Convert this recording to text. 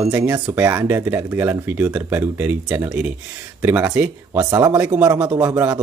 Loncengnya supaya Anda tidak ketinggalan video terbaru dari channel ini. Terima kasih. Wassalamualaikum warahmatullahi wabarakatuh.